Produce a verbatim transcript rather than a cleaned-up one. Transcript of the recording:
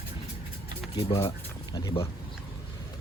Iba, ano ba?